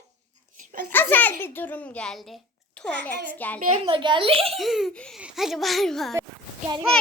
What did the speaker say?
Özel bir durum geldi. Tuvalet geldi. Benim de geldi. Hadi bay bay. Gel.